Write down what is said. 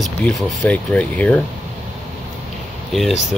This beautiful fake right here is the